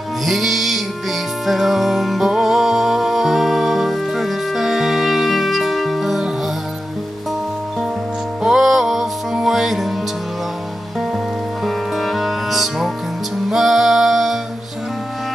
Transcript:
He be filmed both pretty face and heart. Oh, from waiting too long and smoking too much. And